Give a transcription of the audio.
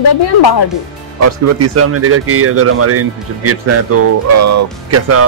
अंदर भी और बाहर भी। और उसके बाद तीसरा हमने देखा कि अगर हमारे in future kids हैं तो कैसा।